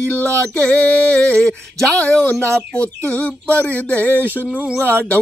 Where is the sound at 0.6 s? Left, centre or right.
Left.